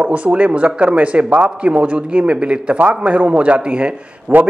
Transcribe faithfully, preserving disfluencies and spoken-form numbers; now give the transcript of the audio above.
और उसूल मुज़क्कर में से बाप की मौजूदगी में बिल इत्तेफाक महरूम हो जाती हैं। वह।